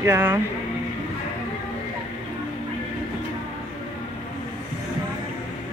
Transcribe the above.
Yeah.